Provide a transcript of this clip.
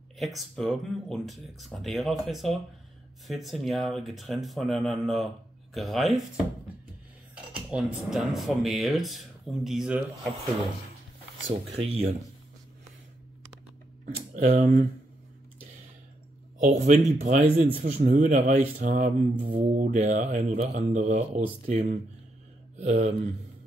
Ex-Bourbon und Ex-Madeira-Fässer, 14 Jahre getrennt voneinander gereift und dann vermählt, um diese Abfüllung zu kreieren. Auch wenn die Preise inzwischen Höhen erreicht haben, wo der ein oder andere aus dem